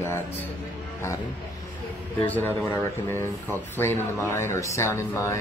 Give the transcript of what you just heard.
That pattern. There's another one I recommend called Flame in the Mind or Sound in Mind.